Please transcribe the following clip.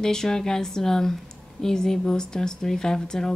They sure guys the EZBoost 350